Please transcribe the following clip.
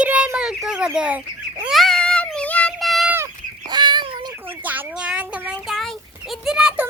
해 먹을 거거든. 으아, 미안해. 아, 우리 고기 아니야. 도망쳐. 얘들아.